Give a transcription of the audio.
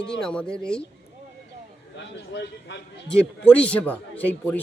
দিন আমাদের এই যে পরিষেবা, সেই পরিষেবা।